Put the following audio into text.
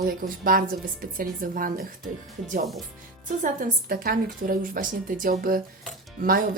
Jakoś bardzo wyspecjalizowanych tych dziobów. Co zatem z ptakami, które już właśnie te dzioby mają?